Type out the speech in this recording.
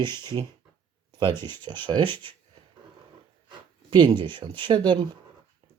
30, 26, 57.